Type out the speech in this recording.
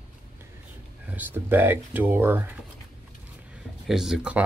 That's the back door. Here's the closet.